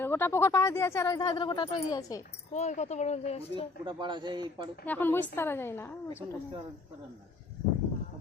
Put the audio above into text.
গোটা পুকুর পাড় দিয়েছে আর ওই ধারে ধারে গোটাটাই দিয়েছে। ওই কত বড় হয়েছে গাছটা। গোটা পাড় আছে, এই পাড়। এখন বুঝতে পারা যায় না। এখন বুঝতে পারেন না।